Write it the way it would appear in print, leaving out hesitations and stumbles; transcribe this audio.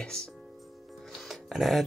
And I